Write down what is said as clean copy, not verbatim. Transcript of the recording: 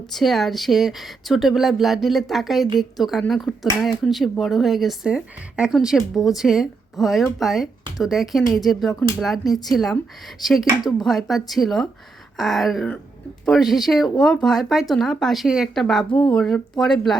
হচ্ছে। আর সে ছোটোবেলায় ব্লাড নিলে তাকাই দেখতো, কান্না করতো না। এখন সে বড় হয়ে গেছে, এখন সে বোঝে, ভয়ও পায়। তো দেখেন এই যে যখন ব্লাড নিচ্ছিলাম সে কিন্তু ভয় পাচ্ছিল। আর পরিশেষে ও ভয় পাইতো না, পাশে একটা বাবু ওর পরে ব্লাড।